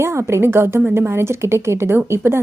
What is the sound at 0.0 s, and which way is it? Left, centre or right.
A woman's voice, right.